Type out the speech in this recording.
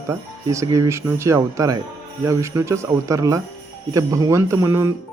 ही सगळी विष्णूची अवतार आहे. या विष्णूच्याच अवताराला इथे भगवंत म्हणून.